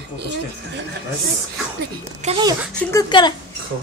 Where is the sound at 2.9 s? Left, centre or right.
Centre.